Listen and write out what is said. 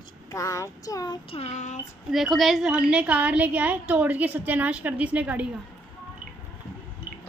देखो गाइस, हमने कार लेके आए, तोड़ के सत्यानाश कर दी इसने गाड़ी का।